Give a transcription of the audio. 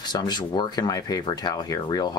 So I'm just working my paper towel here real